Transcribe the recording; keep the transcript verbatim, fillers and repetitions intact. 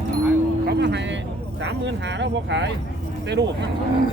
เขามาให้สามหมื่นหาแล้วบ่ขายแต่ลูกมัน